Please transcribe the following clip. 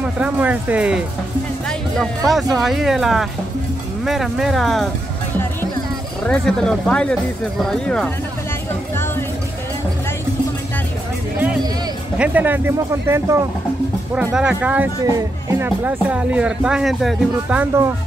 Mostramos los pasos ahí de las meras, meras recias de los bailes, dice por ahí va. Gente, nos sentimos contentos por andar acá en la Plaza Libertad, gente, disfrutando.